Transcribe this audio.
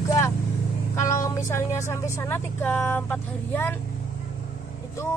Juga kalau misalnya sampai sana 3-4 harian itu.